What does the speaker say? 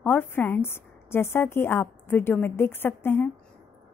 और फ्रेंड्स, जैसा कि आप वीडियो में देख सकते हैं।